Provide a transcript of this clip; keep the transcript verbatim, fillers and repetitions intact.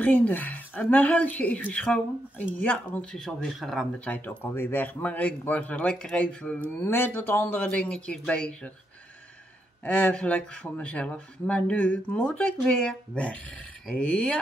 Vrienden, mijn huisje is weer schoon. Ja, want het is alweer geruime tijd ook alweer weg. Maar ik was er lekker even met wat andere dingetjes bezig. Even lekker voor mezelf. Maar nu moet ik weer weg. Ja.